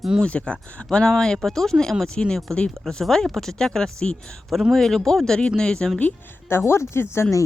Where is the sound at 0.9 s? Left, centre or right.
Centre.